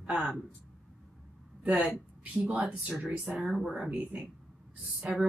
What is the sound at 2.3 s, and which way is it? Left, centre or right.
Speech, right.